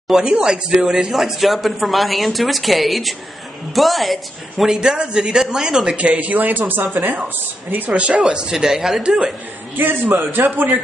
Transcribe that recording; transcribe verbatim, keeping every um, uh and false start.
What he likes doing is he likes jumping from my hand to his cage, but when he does it, he doesn't land on the cage, he lands on something else. And he's gonna show us today how to do it. Gizmo, jump on your